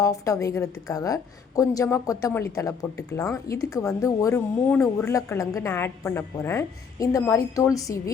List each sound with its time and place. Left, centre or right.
0.0 s speech: centre